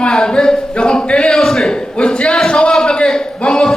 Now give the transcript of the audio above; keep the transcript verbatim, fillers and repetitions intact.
আসবে যখন টেনে বসলে ওই চেয়ার সহ আপনাকে বঙ্গোপসাগর।